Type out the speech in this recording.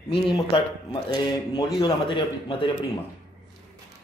Mínimo está molido la materia prima.